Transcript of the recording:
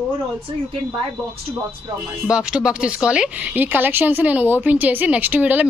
Also you can buy box to box from us. Box to box తీసుకోవాలి. ఈ collections నేను open చేసి next వీడియోలో.